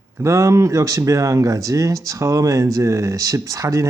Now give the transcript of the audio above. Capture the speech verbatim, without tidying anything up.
그 다음 역시 매한가지 처음에 이제 십사 린.